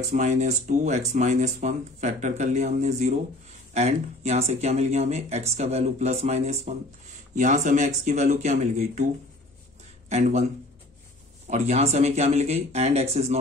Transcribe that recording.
X minus 2 x minus 1 factor कर लिया हमने 0, एंड यहाँ से क्या मिल गया हमें x का value plus minus 1, यहाँ से हमें x की वैल्यू क्या मिल गई 2 एंड 1, और यहाँ से हमें क्या मिल गई and x is not।